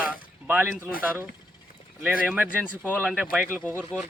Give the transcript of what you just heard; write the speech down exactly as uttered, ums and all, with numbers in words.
బాలింతలు ఉంటారు. లేదా ఎమర్జెన్సీ పోవాలంటే బైకులకు ఒకరికొకరు.